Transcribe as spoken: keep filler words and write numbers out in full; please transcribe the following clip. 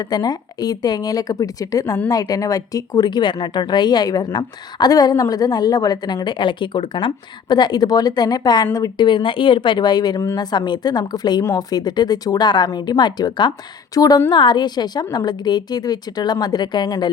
തന്നെ ഈ തേങ്ങയിലൊക്കെ പിടിച്ചിട്ട് നന്നായിട്ട് തന്നെ വറ്റി കുറുകി വരണം കേട്ടോ, ഡ്രൈ ആയി വരണം. അതുവരെ നമ്മളിത് നല്ലപോലെ തന്നെ അങ്ങോട്ട് ഇളക്കി കൊടുക്കണം. അപ്പോൾ ഇതുപോലെ തന്നെ പാനിൽ നിന്ന് വിട്ട് വരുന്ന ഈ ഒരു പരുവായി വരുന്ന സമയത്ത് നമുക്ക് ഫ്ലെയിം ഓഫ് ചെയ്തിട്ട് ഇത് ചൂടാറാൻ വേണ്ടി മാറ്റി വെക്കാം. ചൂടൊന്ന് ആറിയ ശേഷം നമ്മൾ ഗ്രേറ്റ് ചെയ്ത് വെച്ചിട്ടുള്ള മധുരക്കിഴങ്ങുണ്ടല്ലോ.